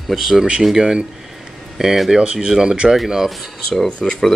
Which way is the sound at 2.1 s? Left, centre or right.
Right.